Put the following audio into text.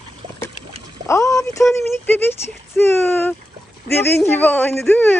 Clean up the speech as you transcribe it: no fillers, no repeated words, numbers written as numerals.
Aa, bir tane minik bebek çıktı. Derin gibi aynı değil mi?